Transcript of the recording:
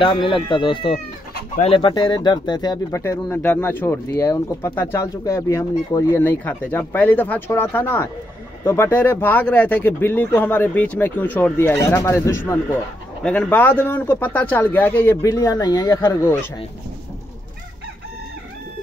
डर नहीं लगता दोस्तों। पहले बटेरे डरते थे, अभी बटेरों ने डरना छोड़ दिया है, उनको पता चल चुका है अभी हम इनको ये नहीं खाते। जब पहली दफ़ा छोड़ा था ना तो बटेरे भाग रहे थे कि बिल्ली को हमारे बीच में क्यों छोड़ दिया यार, हमारे दुश्मन को। लेकिन बाद में उनको पता चल गया कि ये बिल्लियाँ नहीं हैं, ये खरगोश हैं।